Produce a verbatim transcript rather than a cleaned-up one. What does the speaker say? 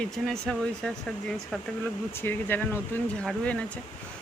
পিছনে সব ওই সব সব জিনিসপত্রগুলো গুছিয়ে রেখে, যারা নতুন ঝাড়ু এনেছে।